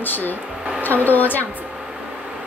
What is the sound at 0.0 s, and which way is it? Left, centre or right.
A woman's voice, left.